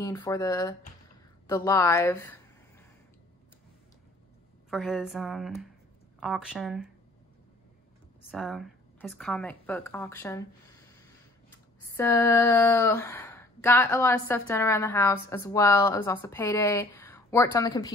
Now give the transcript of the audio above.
For the live for his auction. So his comic book auction. So got a lot of stuff done around the house as well. It was also payday. Worked on the computer.